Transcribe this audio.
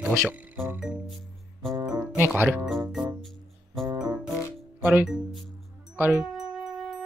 どうしよう。ねえ、小春。小春。小春。